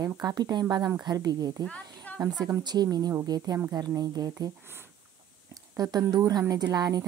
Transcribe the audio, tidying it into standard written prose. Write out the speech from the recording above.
काफ़ी टाइम बाद हम घर भी गए थे, कम से कम 6 महीने हो गए थे हम घर नहीं गए थे। तो तंदूर हमने जलाया नहीं था।